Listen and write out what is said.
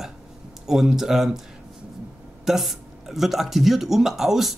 Und das wird aktiviert, um aus